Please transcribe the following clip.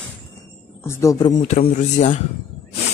С добрым утром, друзья.